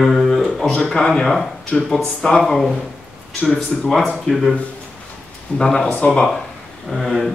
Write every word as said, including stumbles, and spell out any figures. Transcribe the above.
orzekania, czy podstawą, czy w sytuacji, kiedy dana osoba